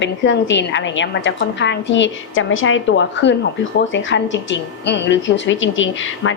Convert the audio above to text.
เป็นเครื่องจีนอะไรเงี้ยมันจะค่อนข้างที่จะไม่ใช่ตัวคลื่นของ picosecond จริงๆหรือ Q switch จริงๆ มัน